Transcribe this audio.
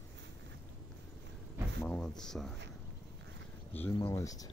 Молодца. Жимолость.